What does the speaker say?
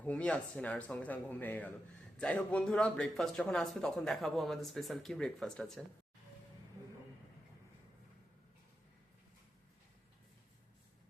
ঘুমই আসছে না, আর সঙ্গে সঙ্গে ঘুম ভেঙে গেল। যাই হোক বন্ধুরা, ব্রেকফাস্ট যখন আসবে তখন দেখাবো আমাদের স্পেশাল কি ব্রেকফাস্ট আছে।